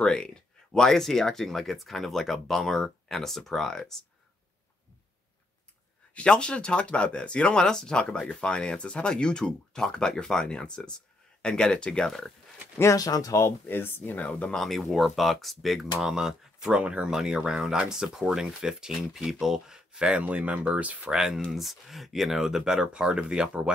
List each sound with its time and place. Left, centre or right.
0.0 s speech: centre
6.1 s speech: centre
12.7 s speech: left
13.7 s speech: left
14.5 s speech: centre
16.8 s speech: right
17.1 s speech: centre; by 21.1 s right
21.1 s speech: centre